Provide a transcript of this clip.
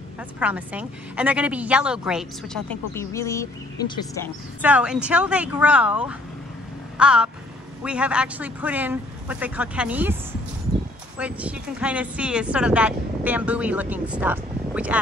That's promising. And they're gonna be yellow grapes, which I think will be really interesting. So until they grow up, we have actually put in what they call canisses, which you can kind of see is sort of that bamboo-y looking stuff, which